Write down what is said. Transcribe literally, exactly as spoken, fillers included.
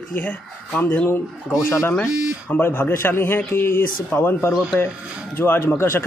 की है कामधेनु गौशाला में। हम बड़े भाग्यशाली हैं कि इस पावन पर्व पे जो आज मकर।